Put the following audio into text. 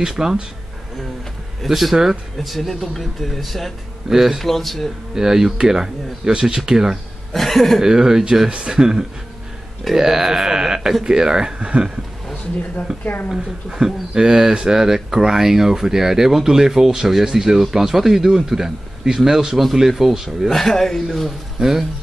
These plants? Does it hurt? It's a little bit sad. Yes. The plants. Yeah, you killer. Yeah. You're such a killer. You're just, yeah, a killer. Ja, ze liggen daar kermend op de grond. Yes, they're crying over there. They want to live also. Yes, these little plants. What are you doing to them? These males want to live also. Yes. I know. Yeah.